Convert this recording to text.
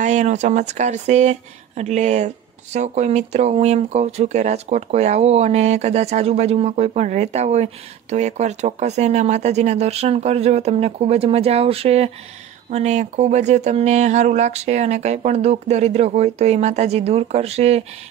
આ એનો ચમત્કાર છે. એટલે સૌ કોઈ મિત્રો, હું એમ કહું છું કે રાજકોટ કોઈ આવો અને કદાચ આજુબાજુમાં કોઈ પણ રહેતા હોય તો એકવાર ચોક્કસ એના માતાજીના દર્શન કરજો, તમને ખૂબ જ મજા આવશે અને ખૂબ જ તમને સારું લાગશે અને કંઈ પણ દુઃખ દરિદ્ર હોય તો એ માતાજી દૂર કરશે.